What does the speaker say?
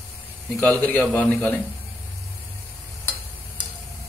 निकाल करके आप बाहर निकालें।